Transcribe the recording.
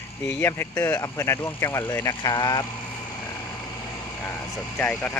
ดีเยี่ยมแทรกเตอร์อำเภอนาด้วงจังหวัดเลยนะครับ สนใจก็ทัก